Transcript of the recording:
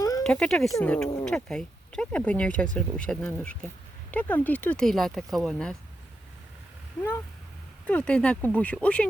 Czekaj, czekaj, syneczku, czekaj. Czekaj, bo nie chciał, żeby usiadł na nóżkę. Czekam, gdzieś tutaj lata koło nas. No, tutaj na Kubusiu. Usiądź.